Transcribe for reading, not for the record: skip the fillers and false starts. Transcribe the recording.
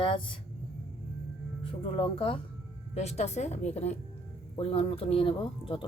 পেঁয়াজ, শুকনো লঙ্কা পেস্ট আছে, আমি এখানে পরিমাণ মতো নিয়ে নেব। যত।